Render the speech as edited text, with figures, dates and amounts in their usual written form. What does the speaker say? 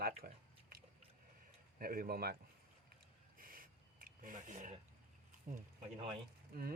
ลัดข่อย แนวอื่นบ่มัก ไม่มากินเลย มากินหอย